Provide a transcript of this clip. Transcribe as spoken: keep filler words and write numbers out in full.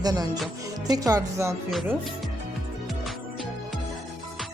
Önce. Tekrar düzeltiyoruz.